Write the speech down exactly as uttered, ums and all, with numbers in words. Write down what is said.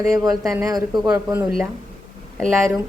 അതേപോലെ തന്നെ അവർക്ക് കുഴപ്പമൊന്നുമില്ല, എല്ലാവരും.